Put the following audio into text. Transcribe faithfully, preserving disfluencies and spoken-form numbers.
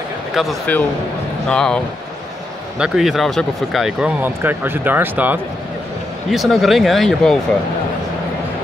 Ik had het veel... Nou, daar kun je trouwens ook op verkijken hoor. Want kijk, als je daar staat. Hier zijn ook ringen hierboven.